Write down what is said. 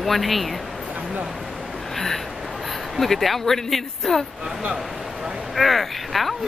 One hand. I know. Look at that. I'm running in and stuff. I know. Right? I don't.